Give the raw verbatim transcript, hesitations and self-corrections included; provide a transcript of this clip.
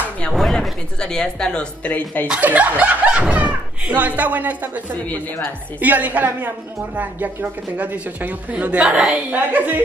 Mi abuela me pienso salir hasta los treinta y siete. No, está buena esta, esta Si viene base. Y yo le dije a la mía, morra, ya quiero que tengas dieciocho años plenos de Para ella. ¿Verdad que sí?